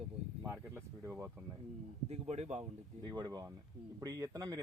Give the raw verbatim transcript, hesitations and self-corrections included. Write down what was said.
పోయింది. మార్కెట్లో స్పీడ్గా పోతుంది. ఉమ్, దిగుబడి బాగుండిద్ది. దిగుబడి బాగుంది. ఇప్పుడు ఈ విత్తనం మీరు.